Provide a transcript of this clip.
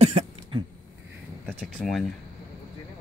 Kita cek semuanya.